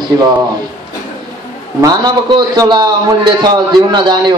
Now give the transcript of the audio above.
शिव। मानवको चोला अमूल्य छ, जिउन जाने।